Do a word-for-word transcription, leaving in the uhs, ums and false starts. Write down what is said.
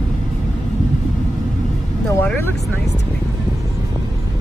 The water looks nice, to be honest.